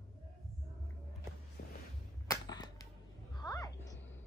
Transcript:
Heart.